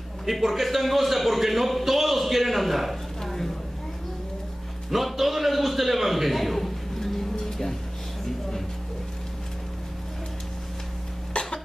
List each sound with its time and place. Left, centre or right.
0.2 s a man's voice: centre
3.2 s a sound: centre
4.9 s a man's voice: centre
11.3 s cough: left